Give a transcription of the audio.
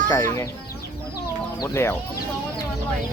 ไก่ไง หมดแล้ว